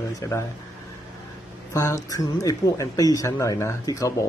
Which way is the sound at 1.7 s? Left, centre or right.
Centre.